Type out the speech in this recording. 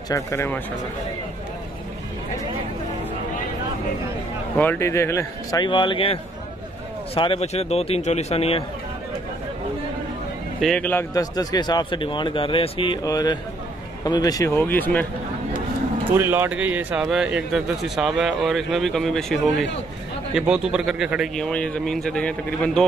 Check करें माशाल्लाह, quality देख लें। साहिवाल के हैं सारे बछड़े, 2-3 चोलिस्तानी हैं। 1,10,000 के हिसाब से डिमांड कर रहे हैं इसकी, और कमी बेशी होगी इसमें। पूरी लॉट के ये हिसाब है, 1.10-10 हिसाब है, और इसमें भी कमी बेशी होगी। ये बहुत ऊपर करके खड़े किए हुए हैं, ये ज़मीन से देखें तकरीबन 2।